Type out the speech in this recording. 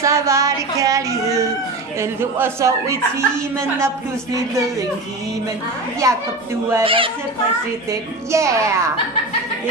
Så var det kærlighed. Jeg lå og sov i timen, og pludselig lød en kimen. Jakob, du er valgt til præsident. Yeah!